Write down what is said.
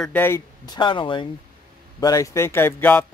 Day tunneling, but I think I've got